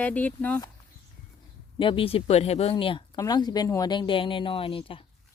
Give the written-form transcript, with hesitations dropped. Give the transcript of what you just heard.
Radish เนาะ เดี๋ยวบีสิเปิดให้เบิ่งเนี่ยกำลังสิเป็นหัวแดงๆน้อยๆนี่จ้ะ